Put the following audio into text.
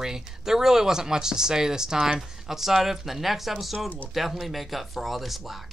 There really wasn't much to say this time, outside of the next episode will definitely make up for all this lack.